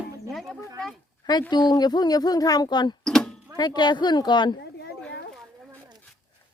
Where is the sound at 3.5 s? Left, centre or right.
Left.